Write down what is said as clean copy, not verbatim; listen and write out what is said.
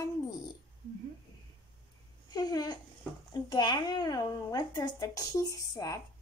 Candy. Then what does the key said?